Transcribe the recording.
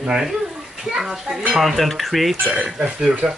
Nej. Content creator. Efter julklapp.